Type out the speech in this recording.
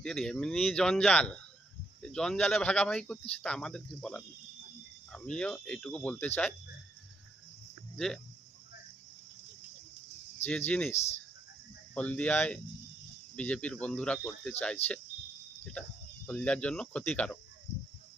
এদের এমনি জঞ্জাল, এই জঞ্জালে ভাগাভাগি করতেছে, তা আমাদের কিছু বলার নেই। আমিও এইটুকু বলতে চাই যে যে জিনিস হলদিয়ায় বিজেপির বন্ধুরা করতে চাইছে, এটা হলদিয়ার জন্য ক্ষতিকারক।